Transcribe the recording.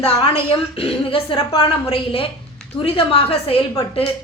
இந்த ஆணையம் மிக சிறப்பான முறையிலே துரிதமாக செயல்பட்டு.